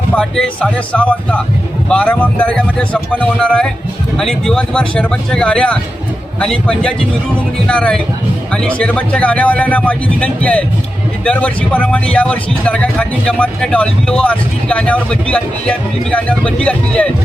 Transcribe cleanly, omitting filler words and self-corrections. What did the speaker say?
पहाटे 6:30 वाजता बाराइमाम दर्ग्यामध्ये संपन्न होणार आहे आणि दिवसभर शरबतच्या गाड्या आणि पंजाची मिरवणूक निघणार आहे. आणि शरबतच्या गाड्यावाल्यांना माझी विनंती आहे की दरवर्षीप्रमाणे यावर्षी दर्गा खादिम जमातने डॉल्बी व अश्लील गाण्यावर बंदी घातलेली आहे, फिल्मी गाण्यावर बंदी घातलेली आहे.